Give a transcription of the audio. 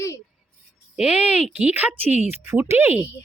এই কি খাচ্ছিস? ফুটি?